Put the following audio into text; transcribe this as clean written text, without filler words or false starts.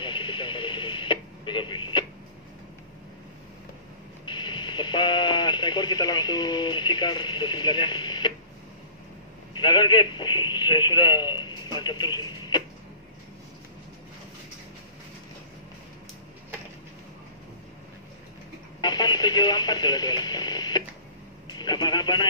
Masih kencang baru turun. Lepas ekor kita langsung cikar 29 ya. Silakan Kip, saya sudah tancap terus ini. 874 dulu. Kapan-kapan.